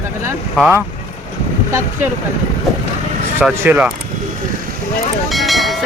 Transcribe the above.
हां. 700 रुपये. 700ला.